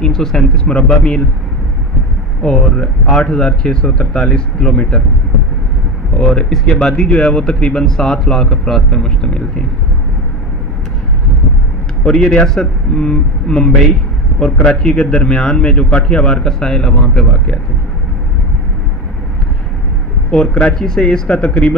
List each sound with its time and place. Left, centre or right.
0.0 s speech: centre
2.4 s speech: centre
6.1 s speech: centre
12.0 s speech: centre
20.2 s speech: centre